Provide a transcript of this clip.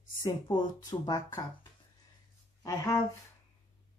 Simple tuba cap. I have.